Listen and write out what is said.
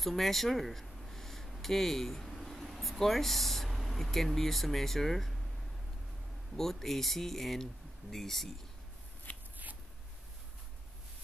To measure. Okay, of course, it can be used to measure both AC and DC.